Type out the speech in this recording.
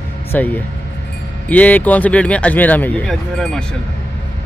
सही है। ये कौन से ब्रीड में? अजमेरा में। ये अजमेरा है माशाल्लाह।